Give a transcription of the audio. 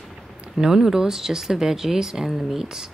No noodles, just the veggies and the meats.